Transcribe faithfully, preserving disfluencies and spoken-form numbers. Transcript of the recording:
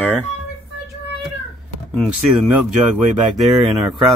You can see the milk jug way back there in our crowd.